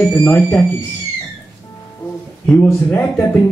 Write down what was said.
In daai tekkies. He was wrapped up in